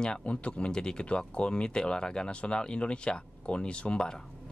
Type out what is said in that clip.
Untuk menjadi Ketua Komite Olahraga Nasional Indonesia, KONI Sumbar.